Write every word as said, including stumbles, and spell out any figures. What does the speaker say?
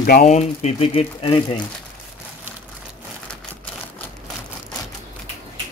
Gown, P P kit, anything.